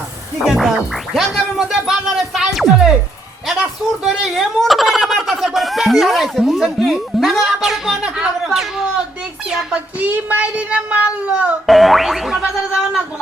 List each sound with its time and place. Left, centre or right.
0.4 s speech: centre
10.0 s a child's voice: right
11.6 s speech: centre